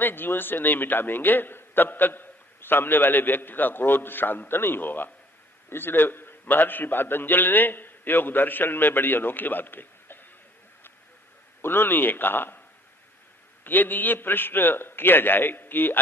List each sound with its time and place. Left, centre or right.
0.0 s a man's voice: left
11.6 s a man's voice: left
13.7 s a man's voice: left